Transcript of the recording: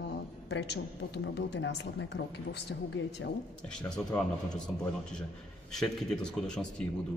prečo potom robil tie následné kroky vo vzťahu k jej telu? Ešte raz zotrvám na tom, čo som povedal, čiže všetky tieto skutočnosti budú